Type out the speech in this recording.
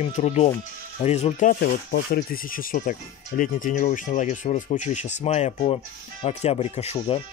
Трудом результаты. Вот 1500 соток летний тренировочный лагерь Суворовского училища с мая по октябрь кашу, да.